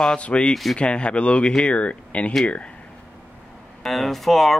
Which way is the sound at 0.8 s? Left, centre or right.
Left.